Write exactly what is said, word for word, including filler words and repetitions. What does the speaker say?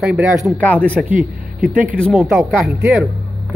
A embreagem de um carro desse aqui, que tem que desmontar o carro inteiro.